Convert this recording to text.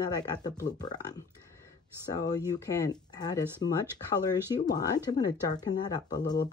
That I got the blooper on. So you can add as much color as you want. I'm going to darken that up a little.